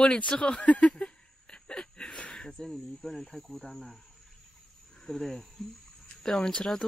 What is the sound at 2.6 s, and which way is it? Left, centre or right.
Speech, centre.